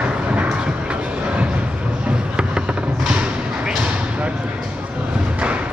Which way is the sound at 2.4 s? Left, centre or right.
Right.